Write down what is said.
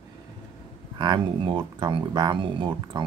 2 mũ 1 cộng với 3 mũ 1 cộng.